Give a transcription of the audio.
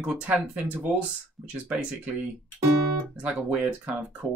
Called tenth intervals, which is basically, it's like a weird kind of chord.